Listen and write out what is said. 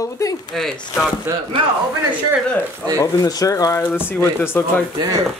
Thing. Hey, stocked up. No, open the shirt, look. Hey. Open the shirt. All right, let's see what this looks like. Damn.